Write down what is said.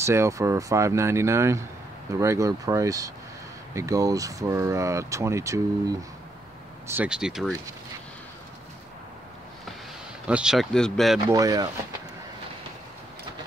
Sale for $5.99. The regular price, it goes for $22.63. Let's check this bad boy out.